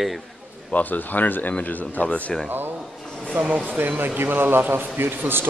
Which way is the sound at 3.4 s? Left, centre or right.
Right.